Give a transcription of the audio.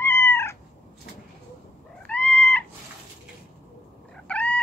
(no speech)